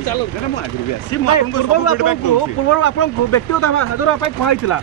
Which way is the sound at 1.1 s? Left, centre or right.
Left.